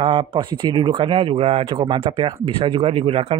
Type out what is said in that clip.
Posisi dudukannya juga cukup mantap ya, bisa juga digunakan.